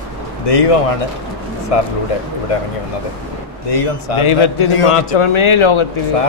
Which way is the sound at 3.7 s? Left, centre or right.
Left.